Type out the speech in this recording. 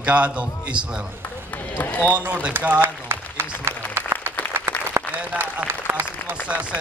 God of Israel. To honor the God of Israel. And as it was said